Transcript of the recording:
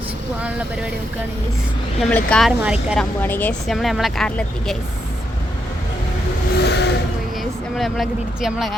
പോകാനുള്ള പരിപാടി നോക്കുകയാണ് ഗൈസ്. നമ്മൾ കാർ മാറി കയറാൻ പോവാണ് ഗൈസ്. നമ്മൾ നമ്മളെ കാറിലെത്തി ഗൈസ്. പോയി ഗൈസ്. നമ്മളൊക്കെ തിരിച്ച് നമ്മളെ.